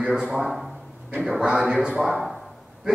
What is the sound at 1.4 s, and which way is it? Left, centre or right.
Speech, centre.